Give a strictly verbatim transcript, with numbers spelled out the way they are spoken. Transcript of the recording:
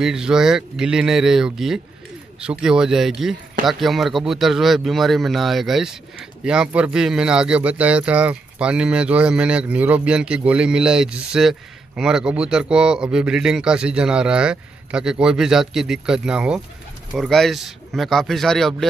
Beats जो है गीली नहीं रही होगी, सूखी हो जाएगी, ताकि हमारे कबूतर जो है बीमारी में ना आए। गाइस यहाँ पर भी मैंने आगे बताया था, पानी में जो है मैंने एक न्यूरोबियन की गोली मिलाई, जिससे हमारे कबूतर को अभी ब्रीडिंग का सीजन आ रहा है, ताकि कोई भी जात की दिक्कत ना हो। और गाइस मैं काफ़ी सारी अपडेट।